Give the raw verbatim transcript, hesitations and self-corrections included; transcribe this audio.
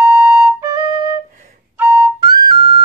(no speech)